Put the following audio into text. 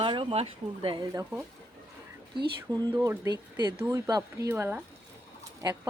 12 মাস ফুল দেয়। দেখো কি সুন্দর দেখতে, দুই পাপড়িওয়ালা, এক।